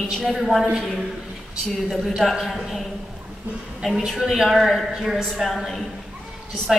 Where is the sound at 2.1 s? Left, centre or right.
Centre.